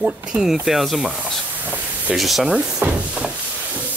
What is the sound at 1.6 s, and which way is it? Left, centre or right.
Spray, right.